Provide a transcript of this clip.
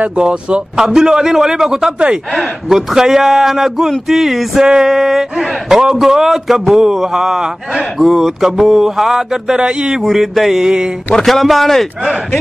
Gooso. Abduloodin waliba ku tabtay gudkhayaana guntiise oo goodka buuxa, goodka buuxa gardara iigu riday. War kalamaanay.